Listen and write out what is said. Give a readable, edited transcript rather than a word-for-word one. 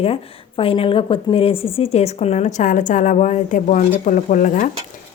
ఫైనల్గా కొత్తిమీర వేసేసి చేసుకున్నాను. చాలా చాలా బాగా అయితే బాగుంది, పుల్ల పుల్లగా.